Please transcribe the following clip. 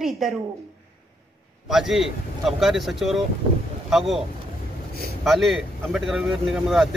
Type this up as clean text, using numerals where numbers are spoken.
ಇದ್ದರು. ಮಾಜಿ ಅಬಕಾರಿ ಸಚಿವರು ಹಾಗೂ ಹಾಲಿ ಅಂಬೇಡ್ಕರ್ ಅಭಿವೃದ್ಧಿ ನಿಗಮದ.